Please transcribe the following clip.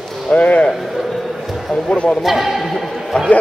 Yeah. And what about the mark?